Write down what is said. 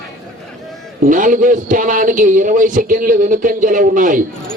నాలుగో స్థానానికి 20 సెకండ్లు వెనుకంజలో ఉన్నాయి.